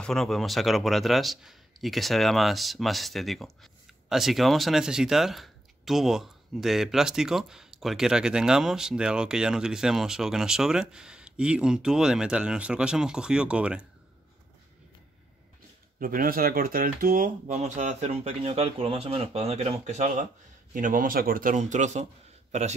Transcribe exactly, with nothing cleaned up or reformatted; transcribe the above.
Forma podemos sacarlo por atrás y que se vea más, más estético. Así que vamos a necesitar tubo de plástico, cualquiera que tengamos, de algo que ya no utilicemos o que nos sobre, y un tubo de metal. En nuestro caso hemos cogido cobre. Lo primero será cortar el tubo. Vamos a hacer un pequeño cálculo más o menos para dónde queremos que salga y nos vamos a cortar un trozo para así.